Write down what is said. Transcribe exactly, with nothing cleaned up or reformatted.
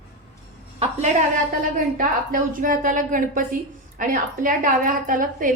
आपल्या डाव्या हाताला घंटा, आपल्या उजव्या हाताला गणपती आणि आपल्या डाव्या हाताला तेल.